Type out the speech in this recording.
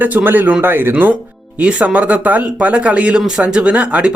ചുമലിലുണ്ടായിരുന്നു. ഈ സമ്മർദ്ദത്താൽ പല കളിയിലും സഞ്ജുവിന് അടി.